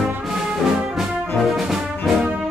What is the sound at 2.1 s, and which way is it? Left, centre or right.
Music, centre.